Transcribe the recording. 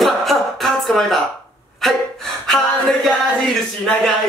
パッハ、カ捕まえた。はい。羽矢印長い。